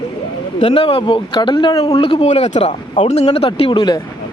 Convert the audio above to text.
തന്നെ കടലിന്റെ ഉള്ളിലേക്ക് പോകില്ല കച്ചറ, അവിടുന്ന് ഇങ്ങനെ തട്ടി വിടൂലേ.